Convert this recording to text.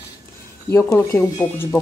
E eu coloquei um pouco de